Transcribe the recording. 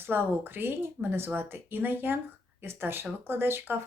Слава Україні! Мене звати Інна Єнг, я старша викладачка.